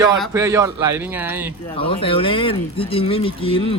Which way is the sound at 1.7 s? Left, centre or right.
Centre.